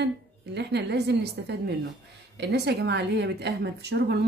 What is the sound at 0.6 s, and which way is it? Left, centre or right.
A woman's voice, right.